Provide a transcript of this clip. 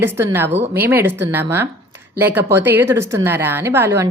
ఏడుస్తున్నావు, మేమేడుస్తున్నామా, లేకపోతే ఇల్లు తుడుస్తున్నారా అని బాలు.